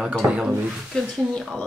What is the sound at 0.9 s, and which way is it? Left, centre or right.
Speech, centre.